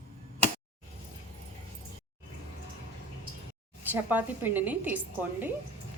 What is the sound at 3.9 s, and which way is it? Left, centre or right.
Speech, centre.